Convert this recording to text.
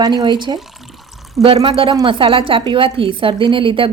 હોય છે. ગરમા ગરમ મસાલા ચા પીવાથી શરદીને લીધે.